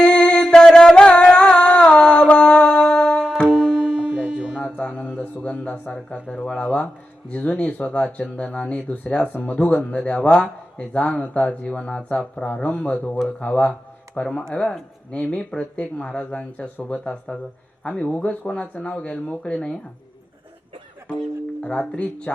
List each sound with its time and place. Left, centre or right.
0.0 s music: centre
3.4 s tabla: centre
4.6 s music: left
5.4 s a sound: left
6.2 s speech: left
14.1 s speech: centre
17.8 s speech: left
21.6 s speech: left